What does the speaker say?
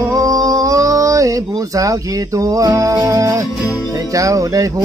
ย ผู้สาวขี้ตั๋ว ให้เจ้าได้ผั